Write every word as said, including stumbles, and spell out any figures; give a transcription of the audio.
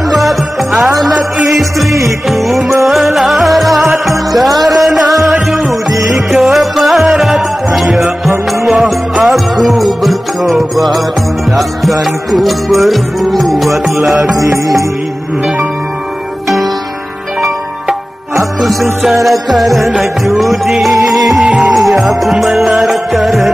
Anak istriku melarat karena judi keparat. Ya Allah, aku bertobat, takkan ku perbuat lagi. Aku sengsara karena judi, aku melarat karena